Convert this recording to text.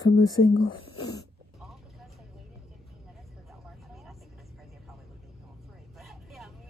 From this angle.